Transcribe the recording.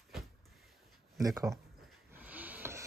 ଦେଖ।